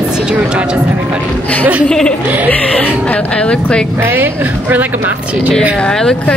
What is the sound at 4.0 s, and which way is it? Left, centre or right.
A woman's voice, right.